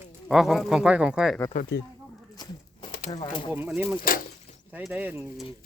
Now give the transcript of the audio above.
อ๋อของค่อยของค่อยขอโทษที ของผมอันนี้มันก็ใช้ได้อัน